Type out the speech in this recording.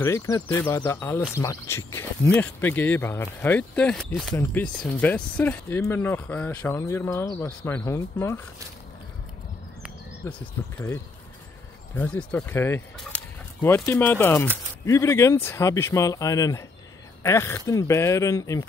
Regnete, war da alles matschig, nicht begehbar. Heute ist ein bisschen besser. Immer noch schauen wir mal, was mein Hund macht. Das ist okay. Das ist okay. Gute Madame. Übrigens habe ich mal einen echten Bären im